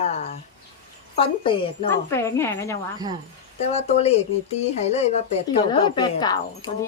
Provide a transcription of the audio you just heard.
ฝันแปลกเนาะ มันแปลกแฮงกันยังวะ ค่ะ แต่ว่าตัวเลขนี่ตีให้เลยว่า 89 ตีเลย 98 89 ตัวเดี